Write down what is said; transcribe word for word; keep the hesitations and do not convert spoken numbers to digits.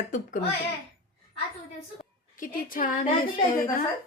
तूप कमी पडलं. किती छान दिसतोय ना.